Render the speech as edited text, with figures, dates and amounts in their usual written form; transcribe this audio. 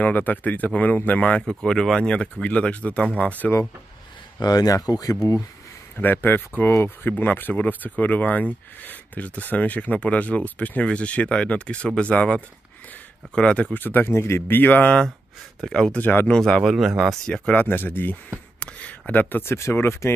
Data, který zapomenout nemá, jako kódování a takovýhle, takže to tam hlásilo nějakou chybu DPF, chybu na převodovce kódování, takže to se mi všechno podařilo úspěšně vyřešit a jednotky jsou bez závad. Akorát, jak už to tak někdy bývá, tak auto žádnou závadu nehlásí, akorát neřadí. Adaptaci převodovky.